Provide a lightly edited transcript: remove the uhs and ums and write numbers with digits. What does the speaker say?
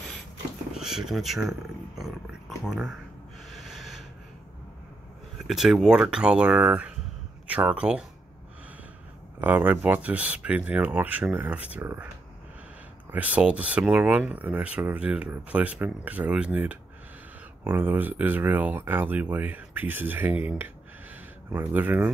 Signature in the bottom right corner. It's a watercolor charcoal. I bought this painting at auction after I sold a similar one, and I sort of needed a replacement because I always need one of those Israel alleyway pieces hanging in my living room.